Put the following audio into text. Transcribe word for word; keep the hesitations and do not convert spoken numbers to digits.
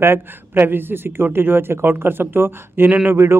Back privacy security जो है checkout कर सकते हो। जिन्होंने वीडियो।